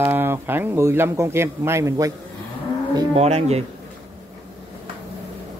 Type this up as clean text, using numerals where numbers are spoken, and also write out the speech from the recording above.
Khoảng 15 con kem, mai mình quay. Bò đang về.